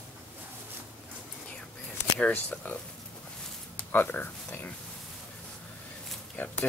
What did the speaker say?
Yep, and here's the other thing. Yep, this.